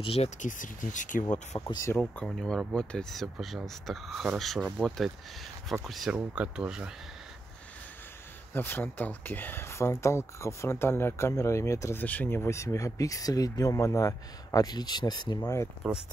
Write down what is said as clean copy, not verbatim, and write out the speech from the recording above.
Бюджетки, среднячки, вот фокусировка у него работает, все, пожалуйста, хорошо работает. Фокусировка тоже. На фронталке. Фронтальная камера имеет разрешение 8 мегапикселей. Днем она отлично снимает, просто.